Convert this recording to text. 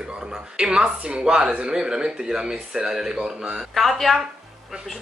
Corna. E Massimo uguale, secondo me veramente gliel'ha messa Ilaria le corna, eh. Katia mi è piaciuta.